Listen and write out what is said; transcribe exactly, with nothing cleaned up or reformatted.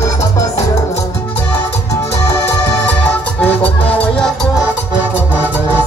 Gusta pasearla. Y cuando voy a Puebla me pongo.